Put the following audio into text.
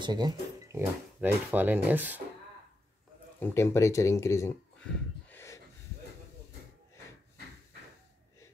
Again, yeah, right fallen, yes, and temperature increasing.